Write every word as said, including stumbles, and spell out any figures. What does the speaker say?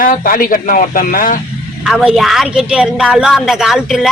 தாலி கட்டின ஒருத்தன். அவ யார்கிட்ட இருந்தாலும் அந்த காலத்துல.